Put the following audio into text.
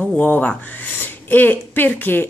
uova. E perché?